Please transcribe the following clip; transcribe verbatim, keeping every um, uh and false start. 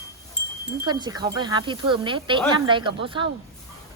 เพิ่นสิเขาไปหาพี่เพิ่มเด้เตะย่ำใดกับบ่เศร้า